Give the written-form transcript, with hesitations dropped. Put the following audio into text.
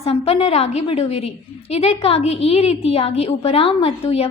ಸಂಪನ್ನರಾಗಿ ಬಿಡುವಿರಿ. ಇದಕ್ಕಾಗಿ ಈ ರೀತಿಯಾಗಿ ಉಪರಾಮ್ ಮತ್ತು.